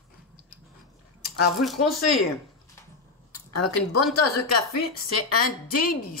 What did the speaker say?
Alors, vous le conseillez. Avec une bonne tasse de café, c'est un délice.